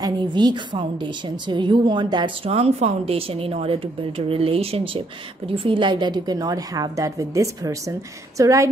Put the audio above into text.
any weak foundation. So you want that strong foundation in order to build a relationship, but you feel like that you cannot have that with this person. So right